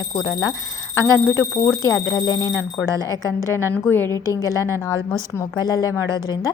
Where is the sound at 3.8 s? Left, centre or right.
Left.